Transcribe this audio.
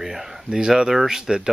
These others that